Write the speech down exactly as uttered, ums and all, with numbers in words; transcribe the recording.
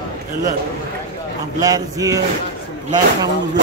And look, I'm glad it's here. Last time we was with